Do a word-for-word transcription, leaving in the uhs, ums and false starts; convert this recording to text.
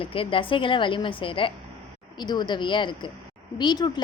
தசைகளை வலிமை சேர இது உதவியாக இருக்குது. பீட்ரூட்டில்.